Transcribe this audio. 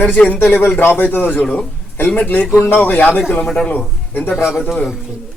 Energy ఎంత level drop అవుతుందో చూడు. హెల్మెట్ లేకుండా ఒక 50 కిలోమీటర్లు ఎంత డ్రాప్ అవుతుందో తెలుస్తుంది.